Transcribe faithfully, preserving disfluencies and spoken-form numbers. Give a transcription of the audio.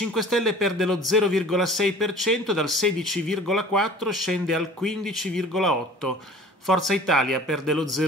cinque Stelle perde lo zero virgola sei per cento, dal sedici virgola quattro per cento scende al quindici virgola otto per cento. Forza Italia perde lo zero.